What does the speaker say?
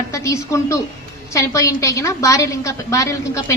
భర్త తీసుకుంటూ చనిపోయి ఉంటే గిన భార్యలకు ఇంకా.